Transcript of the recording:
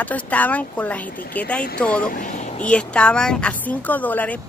Estaban con las etiquetas y todo, y estaban a $5.